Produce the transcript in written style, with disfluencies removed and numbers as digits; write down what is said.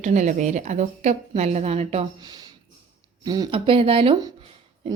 കിട്ടണില്ല പേര്, അതൊക്കെ നല്ലതാണ് കേട്ടോ. അപ്പോൾ ഏതായാലും.